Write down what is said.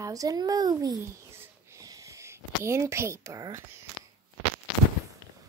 Movies in paper.